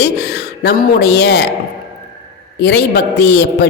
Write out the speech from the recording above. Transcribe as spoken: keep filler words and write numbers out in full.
நம்முடைய இறைபக்தி எப்படி?